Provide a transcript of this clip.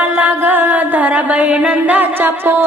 आला ग धराबाई नंदाच्या.